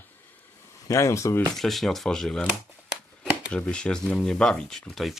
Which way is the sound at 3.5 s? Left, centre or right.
Centre.